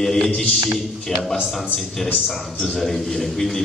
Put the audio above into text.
Eretici che è abbastanza interessante, oserei dire. Quindi